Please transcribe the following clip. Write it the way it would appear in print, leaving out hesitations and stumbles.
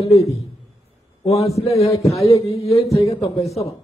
Leedihi oo aan is leeyahay kaayagii iyo inta iga dambaysaba.